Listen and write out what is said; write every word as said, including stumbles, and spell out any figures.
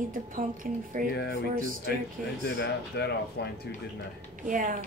Need the pumpkin for, for a Yeah, we did. I, I did staircase. that, that offline too, didn't I? Yeah.